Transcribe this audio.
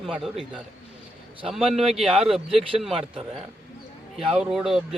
ಮಾಡೋರು ಇದ್ದಾರೆ. ಸಾಮಾನ್ಯವಾಗಿ ಯಾರು ಅಬ್ಜೆಕ್ಷನ್ ಮಾಡ್ತಾರೆ, ಯಾವ ರೋಡು.